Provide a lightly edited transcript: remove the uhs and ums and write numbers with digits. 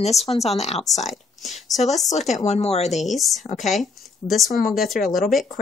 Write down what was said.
This one's on the outside. So let's look at one more of these, okay? This one we'll go through a little bit quicker.